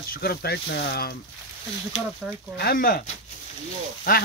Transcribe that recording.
الشكاره بتاعتنا يا عم. الشكاره بتاعتكم. عمّا.